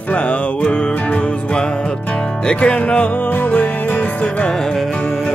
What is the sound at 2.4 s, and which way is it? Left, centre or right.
Music, left.